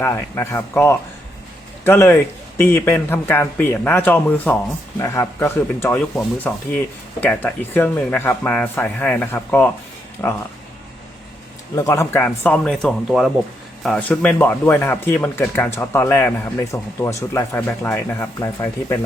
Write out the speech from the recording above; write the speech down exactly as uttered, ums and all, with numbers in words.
ได้นะครับ ก็ ก็เลยตีเป็นทำการเปลี่ยนหน้าจอมือสองนะครับ ก็คือเป็นจอยกหัวมือสองที่แกะจากอีกเครื่องหนึ่งนะครับ มาใส่ให้นะครับ ก็เอ่อ แล้วก็ทำการซ่อมในส่วนของตัวระบบเอ่อชุดเมนบอร์ดด้วยนะครับ ที่มันเกิดการช็อตตอนแรกนะครับ ในส่วนของตัวชุดลายไฟ backlight นะครับลายไฟที่เป็น